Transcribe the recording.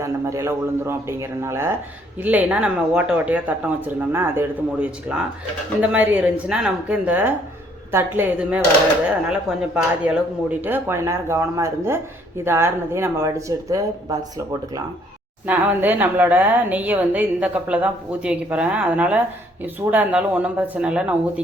அந்த மாதிரியெல்லாம் உளுந்துரும் அப்படிங்கிறனால. இல்லைன்னா நம்ம ஓட்டை ஓட்டையாக தட்டம் வச்சுருந்தோம்னா அதை எடுத்து மூடி வச்சுக்கலாம். இந்த மாதிரி இருந்துச்சுன்னா நமக்கு இந்த தட்டில் எதுவுமே வராது. அதனால் கொஞ்சம் பாதி அளவுக்கு மூடிட்டு கொஞ்ச நேரம் கவனமாக இருந்து இது ஆறுனதையும் நம்ம வடித்து எடுத்து பாக்ஸில் போட்டுக்கலாம். நான் வந்து நம்மளோட நெய்யை வந்து இந்த கப்பில் தான் ஊற்றி வைக்க போகிறேன். அதனால் சூடாக இருந்தாலும் ஒன்றும் பிரச்சனை இல்லை, நான் ஊற்றி.